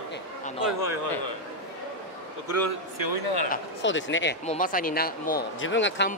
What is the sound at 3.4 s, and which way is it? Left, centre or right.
Speech, left.